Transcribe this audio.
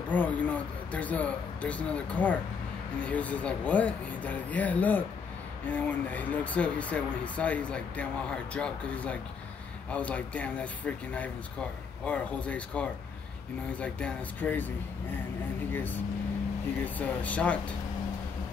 Bro, you know, there's another car. And he was just like, what? And he said, yeah, look. And then when he looks up, he said when he saw it, he's like, damn, my heart dropped. Because he's like, I was like, damn, that's freaking Ivan's car or Jose's car. You know, he's like, damn, that's crazy. And he gets shocked.